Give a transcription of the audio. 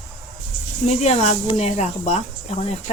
Medium আগুনে রাখবা। এখন একটা।